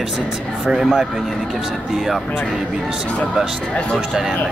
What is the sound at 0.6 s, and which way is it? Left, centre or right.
Speech, centre.